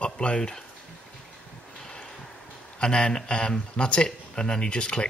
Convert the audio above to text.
Upload, and then that's it. And then you just click.